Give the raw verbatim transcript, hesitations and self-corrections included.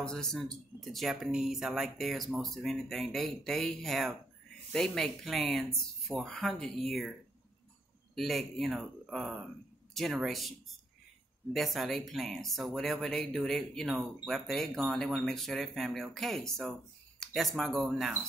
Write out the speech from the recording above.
Was listening to the Japanese. I like theirs most of anything. They they have they make plans for hundred year, leg you know, um, generations. That's how they plan. So whatever they do, they, you know, after they're gone, they want to make sure their family okay. So that's my goal now.